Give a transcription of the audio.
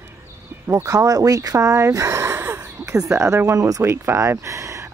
We'll call it week 5 because the other one was week 5.